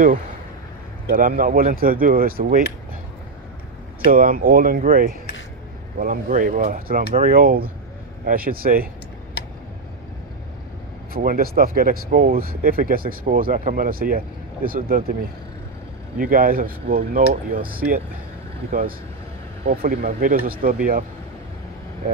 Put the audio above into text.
Do that I'm not willing to do is to wait till I'm old and gray. Well, I'm gray, well, till I'm very old, I should say, for when this stuff get exposed. If it gets exposed, I come out and say, yeah, this was done to me. You guys will know, you'll see it, because hopefully my videos will still be up.